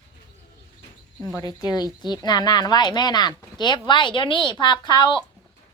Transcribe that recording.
บ่ได้เจออีจิบนานๆไว้แม่นานเก็บไว้เดี๋ยวนี้ภาพเขา